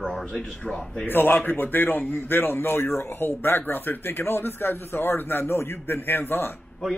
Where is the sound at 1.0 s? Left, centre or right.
Left.